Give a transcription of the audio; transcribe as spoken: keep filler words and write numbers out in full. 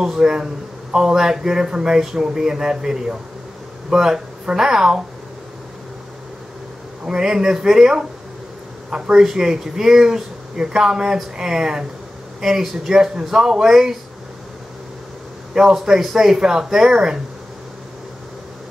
And all that good information will be in that video. But for now, I'm gonna end this video. I appreciate your views, your comments, and any suggestions always. Y'all stay safe out there, and